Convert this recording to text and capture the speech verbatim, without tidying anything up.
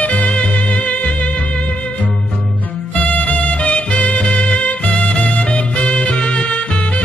(no speech)